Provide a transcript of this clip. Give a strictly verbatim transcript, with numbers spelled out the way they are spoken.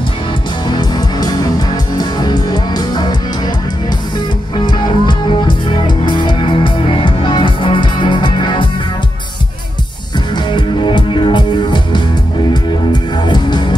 (no speech)